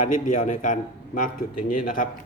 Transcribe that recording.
นิดเดียวในการ mark จุดอย่างนี้นะครับ